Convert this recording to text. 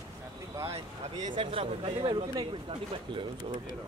कार्तिक भाई अभी ये साइड थोड़ा घूम जाइए। कार्तिक भाई रुकिए ना एक मिनट। कार्तिक भाई। चलो।